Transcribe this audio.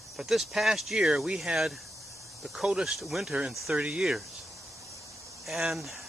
But this past year, we had the coldest winter in 30 years. And